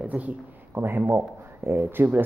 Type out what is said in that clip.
ぜひこの辺も、チューブレス。